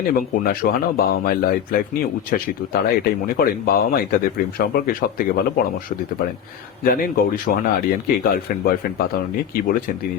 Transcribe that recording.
এবং কন্যা সোহানাও বাবা মায়ের লাইফ নিয়ে উচ্ছ্বাসিত। তারা এটাই মনে করেন বাবা মাই তাদের প্রেম সম্পর্কে সব থেকে ভালো পরামর্শ দিতে পারেন। জানেন গৌরী সোহানা আরিয়ানকে গার্লফ্রেন্ড বয়ফ্রেন্ড পাতানো নিয়ে কি বলেছেন তিনি।